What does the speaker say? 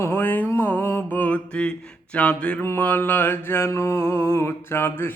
হৈমবতী, চাঁদের মালা যেন চাঁদ।